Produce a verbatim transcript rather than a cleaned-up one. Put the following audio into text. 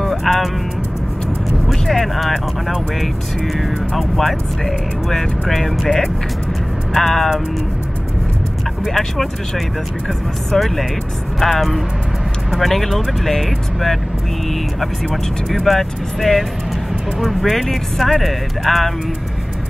Um, Buhle and I are on our way to our Wednesday with Graham Beck. Um, we actually wanted to show you this because it was so late. Um, we're running a little bit late, but we obviously wanted to Uber to be safe. But we're really excited. Um,